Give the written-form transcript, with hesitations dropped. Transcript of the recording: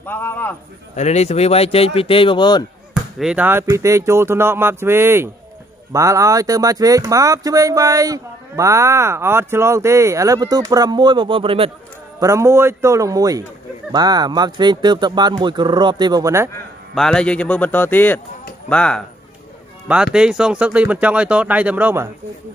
បាទបាទ ឥឡូវនេះសវីវាយចេញពីទេបងប្អូន ស្វីទៅហើយពីទេចូលថ្នាក់ម៉ាប់ឆ្វេង បាល់ឲ្យទៅមកឆ្វេង ម៉ាប់ឆ្វេងវាយ បាទ អត់ឆ្លងទេ។ ឥឡូវបន្ទូ6បងប្អូនប្រិមិត្ត 6-1។ បាទ ម៉ាប់ឆ្វេងទើបទៅបានមួយគ្រាប់ទេបងប្អូនណា។ បាទ ឥឡូវយើងจะមើលបន្តទៀត។ បាទ បាទ ទេងសងសឹកដូចមិនចង់ឲ្យតដៃតែម្ដង។ បាទ។